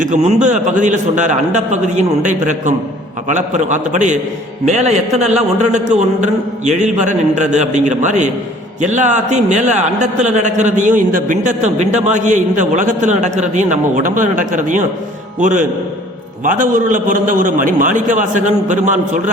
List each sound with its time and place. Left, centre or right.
0.0 s a man's voice: right